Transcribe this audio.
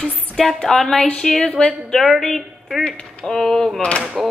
Just stepped on my shoes with dirty feet. Oh my